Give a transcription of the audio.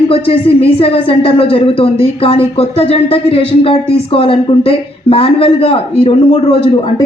వచ్చేసి మీ సేవా సెంటర్లో జరుగుతోంది. కానీ కొత్త జంటకి రేషన్ కార్డు తీసుకోవాలనుకుంటే మాన్యువల్గా ఈ 2-3 రోజులు అంటే.